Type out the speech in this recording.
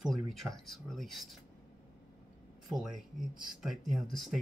Fully retracts or released fully. It's like, you know, the state.